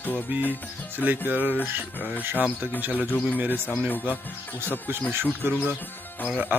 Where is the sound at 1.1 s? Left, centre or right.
Right.